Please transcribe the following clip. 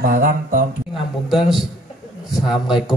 Semarang tahun ngapunten. Assalamualaikum.